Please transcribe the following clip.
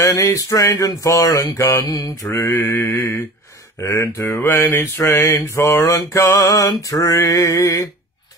Any strange and foreign country, into any strange foreign country.